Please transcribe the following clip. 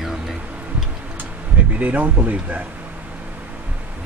On me. Maybe they don't believe that.